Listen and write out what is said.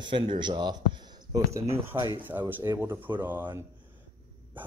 Fenders off, but with the new height, I was able to put on.